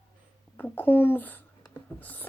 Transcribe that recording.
Bu kons.